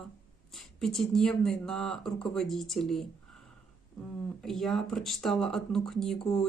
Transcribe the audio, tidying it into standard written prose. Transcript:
Пятидневный на руководителей. Я прочитала одну книгу.